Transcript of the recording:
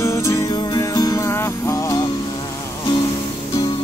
You're in my heart now.